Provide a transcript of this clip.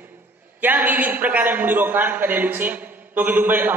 ક્યાં વિવિધ પ્રકારે મૂડીરોકાણ કરેલું છે? તો કીધું ભાઈ.